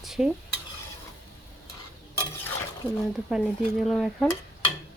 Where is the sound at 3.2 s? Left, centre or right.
Centre.